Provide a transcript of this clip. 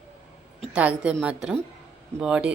తాగితే మాత్రం బాడీ.